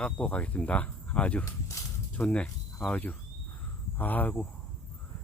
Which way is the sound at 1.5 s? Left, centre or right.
Left.